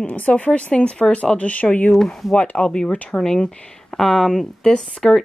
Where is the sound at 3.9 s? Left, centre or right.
Centre.